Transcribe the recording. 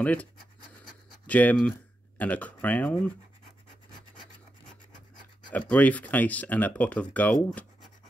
Gem and a crown. A briefcase and a pot of gold.